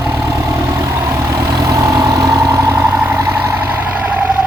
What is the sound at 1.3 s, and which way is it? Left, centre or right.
Vehicle, right.